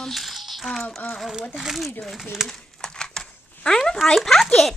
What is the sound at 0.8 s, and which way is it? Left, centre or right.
Speech, left.